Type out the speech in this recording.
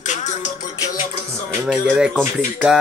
Me quiere complicar.